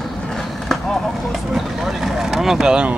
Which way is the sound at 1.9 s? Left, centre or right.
Centre.